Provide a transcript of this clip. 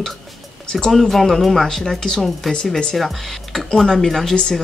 Ce qu'on nous vend dans nos marchés là, qui sont versés là, qu'on a mélangé.